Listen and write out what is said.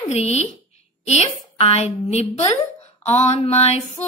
Angry if I nibble on my food.